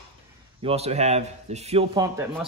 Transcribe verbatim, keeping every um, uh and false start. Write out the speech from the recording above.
You also have this fuel pump that must